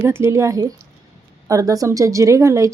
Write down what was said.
घातलेली आहे. अर्धा चमचा जिरे घालायचे.